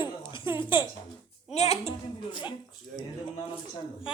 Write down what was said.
Ne? Nereden biliyor Recep? Yine de bunların adı Charlie.